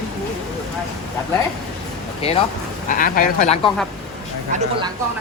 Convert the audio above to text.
จัดเลย โอเคเนาะถอยหลังกล้องครับ ดูคนหลังกล้องนะ